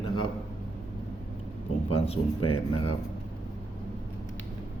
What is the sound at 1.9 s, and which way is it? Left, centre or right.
Speech, left.